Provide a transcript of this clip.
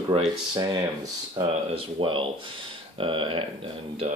Grade SAMs as well, and